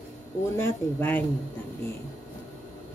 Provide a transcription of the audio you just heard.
Una de baño también.